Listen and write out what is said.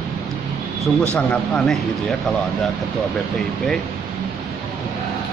Sungguh sangat aneh gitu ya kalau ada ketua BPIP.